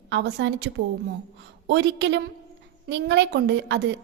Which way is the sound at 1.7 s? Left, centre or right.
Right.